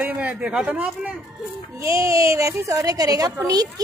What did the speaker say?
मैं देखा था ना आपने। ये वैसे शौर्य करेगा। पुनीत की।